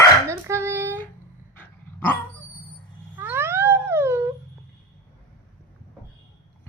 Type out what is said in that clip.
আদর খাবে।